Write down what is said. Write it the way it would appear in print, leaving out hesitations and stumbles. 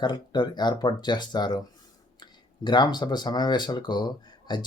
Collector ఏర్పాటు చేస్తారు. గ్రామ సభ సమావేశాలకు.